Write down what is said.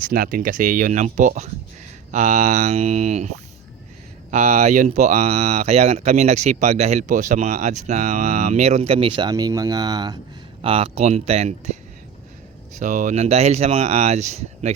Natin kasi yun lang po ang yun po, kaya kami nagsipag dahil po sa mga ads na meron kami sa aming mga content. So nang dahil sa mga ads.